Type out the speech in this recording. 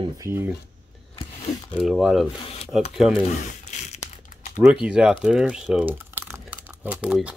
A few. There's a lot of upcoming rookies out there, so hopefully we can